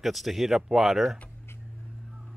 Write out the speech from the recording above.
Gets to heat up water.